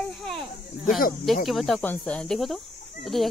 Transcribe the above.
देखा, हाँ, देख के बताओ कौन सा है। देखो तो उधर।